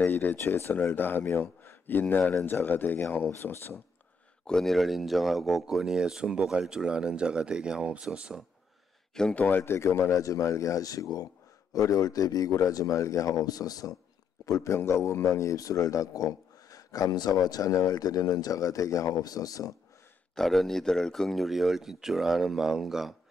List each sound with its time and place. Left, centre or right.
0.0 s a sound: left
0.5 s speech: left
0.9 s speech: left
4.5 s speech: centre
9.3 s speech: left
9.6 s speech: left
14.4 s speech: left
14.8 s a man's voice: left
20.3 s speech: centre